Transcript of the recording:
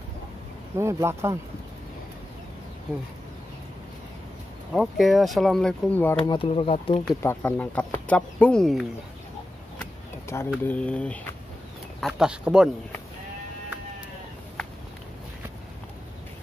Ini belakang. Oke, assalamualaikum warahmatullahi wabarakatuh. Kita akan nangkap capung. Kita cari di atas kebun.